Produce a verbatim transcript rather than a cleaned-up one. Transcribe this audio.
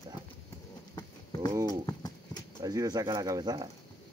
Oh, a ver si le saca la cabeza.